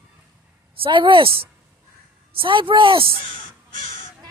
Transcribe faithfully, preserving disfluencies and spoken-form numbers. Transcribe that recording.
Cypress! Cypress!